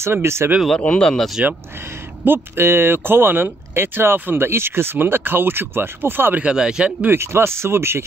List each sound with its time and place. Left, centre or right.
0.0 s speech: right
0.7 s speech: left
2.2 s speech: right
6.4 s speech: centre
7.1 s speech: right